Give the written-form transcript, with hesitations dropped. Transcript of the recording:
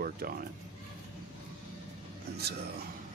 Worked on it. And so.